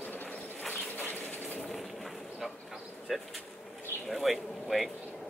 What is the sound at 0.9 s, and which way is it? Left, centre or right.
Bird, left.